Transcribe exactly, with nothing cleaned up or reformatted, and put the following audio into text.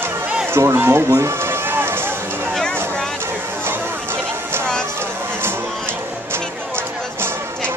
Jordan Mobley. Aaron Rodgers getting cross with his line. People who are supposed to protect.